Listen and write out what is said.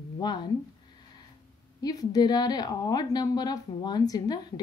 1 if there are a odd number of ones in the